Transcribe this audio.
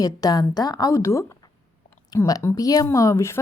ಎತ್ತ ಅಂತ. ಹೌದು, PM ವಿಶ್ವ.